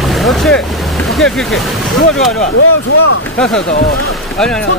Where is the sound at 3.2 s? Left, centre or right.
Centre.